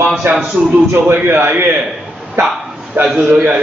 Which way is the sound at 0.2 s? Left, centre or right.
Right.